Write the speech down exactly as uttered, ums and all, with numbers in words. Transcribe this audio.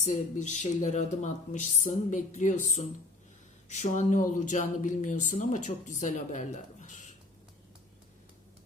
Bir şeylere adım atmışsın, bekliyorsun. Şu an ne olacağını bilmiyorsun ama çok güzel haberler var.